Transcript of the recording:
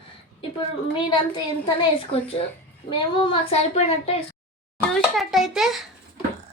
ఇప్పుడు మీరంతా ఎంతనే వేసుకోవచ్చు, మేము మాకు సరిపోయినట్టు చూసినట్టయితే.